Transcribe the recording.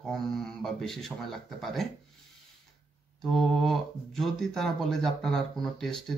কম বা বেশি সময় লাগতে পারে। তো যদি তারা বলে যে আপনার আর কোনো টেস্টের